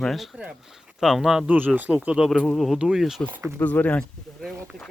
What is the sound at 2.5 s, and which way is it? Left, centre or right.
Speech, centre.